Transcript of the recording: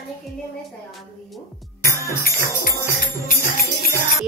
के लिए मैं तैयार हुई हूँ।